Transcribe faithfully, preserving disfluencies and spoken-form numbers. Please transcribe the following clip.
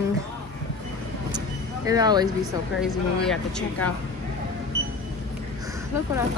It always be so crazy when we at the checkout. Look what I